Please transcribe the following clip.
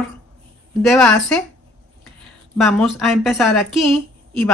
De base, vamos a empezar aquí.